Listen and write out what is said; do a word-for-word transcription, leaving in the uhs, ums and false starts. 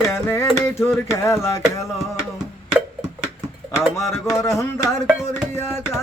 কেনে নিঠুর খেলা খেলো, আমার ঘর আন্ধার করিয়া।